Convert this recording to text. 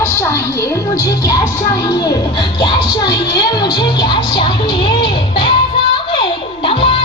चाहिए मुझे, क्या चाहिए, क्या चाहिए मुझे, क्या चाहिए? पैसा फेंक।